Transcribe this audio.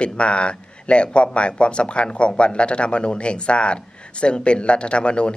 ປັນມາ ແລະ ຄວາມໝາຍຄວາມສຳຄັນຂອງວັນລັດຖະທຳມະນູນແຫ່ງຊາດ, ເຊິ່ງເປັນລັດຖະທຳມະນູນ